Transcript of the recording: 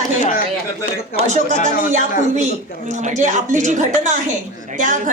आहे. अशोक काकांनी यापूर्वी म्हणजे आपली जी घटना आहे त्या.